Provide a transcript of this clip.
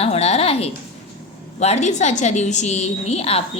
होणार आहे. वाढदिवसाच्या दिवशी मी आपल्या.